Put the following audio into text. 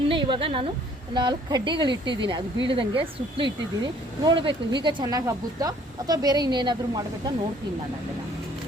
ಸುಮ್ಮನೆ ಇವಾಗ ನಾನು ನಾಲ್ಕು ಕಡ್ಡಿಗಳು ಇಟ್ಟಿದ್ದೀನಿ, ಅದು ಬೀಳದಂಗೆ ಸುತ್ತಲೂ ಇಟ್ಟಿದ್ದೀನಿ. ನೋಡಬೇಕು ಈಗ ಚೆನ್ನಾಗಿ ಹಬ್ಬುತ್ತಾ ಅಥವಾ ಬೇರೆ ಇನ್ನೇನಾದರೂ ಮಾಡಬೇಕಾ ನೋಡ್ತೀನಿ ನಾನು ಅದನ್ನು.